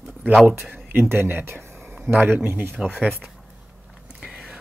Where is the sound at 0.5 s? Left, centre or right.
Right.